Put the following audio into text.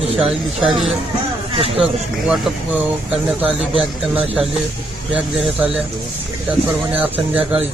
शालेय पुस्तक वाटप करण्यात आले, बॅग त्यांना शालेय बॅग देण्यात आल्या. त्याचप्रमाणे आज संध्याकाळी.